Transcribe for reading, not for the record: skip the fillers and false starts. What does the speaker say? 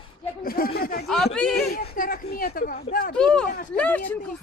Як він Да, директор Ахметова. Да, бедняжка, Левченко.